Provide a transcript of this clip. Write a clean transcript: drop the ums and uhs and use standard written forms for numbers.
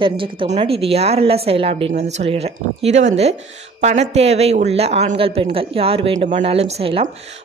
தெரிஞ்சுக்கிறதுக்கு முன்னாடி இது யாரெல்லாம் செய்யலாம் அப்படின்னு வந்து சொல்லிடுறேன். இதை வந்து பண தேவை உள்ள ஆண்கள் பெண்கள் யார் வேண்டுமானாலும் செய்யலாம்.